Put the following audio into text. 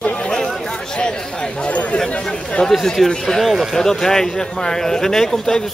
Dat is natuurlijk geweldig, hè? Dat hij, zeg maar, René komt even.